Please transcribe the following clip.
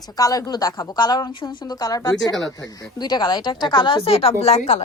Colour গুলো দেখাবো। Colour অনেক সুন্দর সুন্দর কালার পাচ্ছেন। দুইটা কালার থাকবে। দুইটা কালার, এটা একটা কালার আছে, এটা ব্ল্যাক কালার।